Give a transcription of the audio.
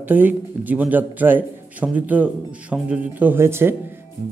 প্রাত্যহিক জীবনযাত্রায় সংযোজিত হয়েছে।